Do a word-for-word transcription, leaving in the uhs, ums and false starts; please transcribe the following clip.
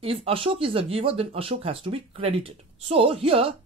If Ashok is a giver, then Ashok has to be credited. So here